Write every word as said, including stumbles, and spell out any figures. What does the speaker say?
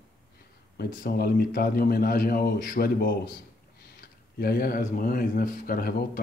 Uma edição lá limitada em homenagem ao Shred Balls. E aí as mães, né, ficaram revoltadas.